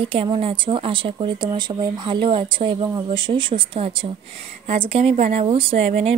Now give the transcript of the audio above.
কেমন আছো? আশা করি তোমরা সবাই ভালো আছো এবং অবশ্যই সুস্থ আছো। আজকে আমি বানাবো সয়াবিনের।